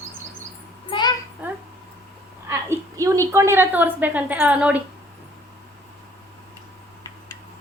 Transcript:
ಇವ್ನು ಇಕ್ಕೊಂಡಿರೋ ತೋರಿಸ್ಬೇಕಂತೆ. ನೋಡಿ.